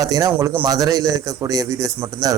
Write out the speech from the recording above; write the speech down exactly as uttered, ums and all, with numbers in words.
பார்த்தீங்கன்னா உங்களுக்கு மதுரையில் இருக்கக்கூடிய வீடியோஸ் மட்டும்தான்.